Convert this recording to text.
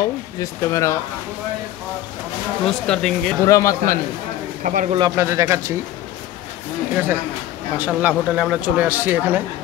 जिसका मेरा क्लोज कर देंगे, बुरा मत मानिए। খাবারগুলো আপনাদের দেখাচ্ছি, ঠিক আছে। মাশাআল্লাহ হোটেলে আমরা চলে আসছি এখানে।